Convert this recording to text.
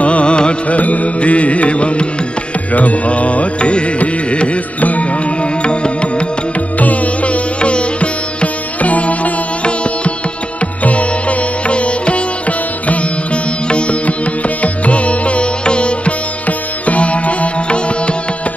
देवं प्रभाते स्मरामि।